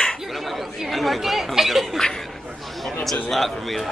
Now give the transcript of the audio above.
You're gonna work it? I'm gonna work it. It's a lot for me to.